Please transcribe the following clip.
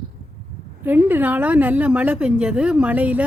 2 நாளாக நல்ல மழை பெஞ்சது. மழையில்